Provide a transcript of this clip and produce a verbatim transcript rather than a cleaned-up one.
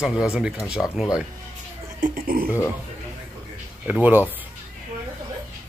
Sunglasses and bacon shark, no lie. Uh, it would off.